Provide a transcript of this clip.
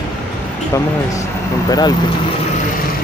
Estamos en Peralte.